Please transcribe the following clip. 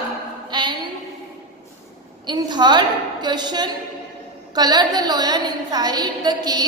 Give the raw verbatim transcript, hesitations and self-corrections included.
And in third question, color the lion inside the cage.